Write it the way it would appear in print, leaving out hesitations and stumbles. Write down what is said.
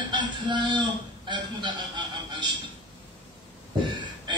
Hotter than yuh. I come out and